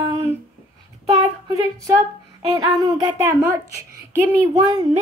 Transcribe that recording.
500 sub, and I don't got that much. Give me 1 minute.